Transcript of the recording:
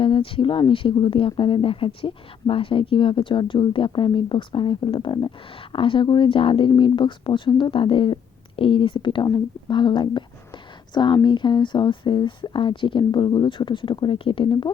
যা ছিল আমি সেগুলো দিয়ে আপনাদের দেখাচ্ছি বাসায় কীভাবে চটজলদি আপনারা মিট বক্স বানিয়ে ফেলতে পারবেন। আশা করি যাদের মিট বক্স পছন্দ তাদের এই রেসিপিটা অনেক ভালো লাগবে। সো আমি এখানে সসেস আর চিকেন বলগুলো ছোটো ছোটো করে কেটে নেব।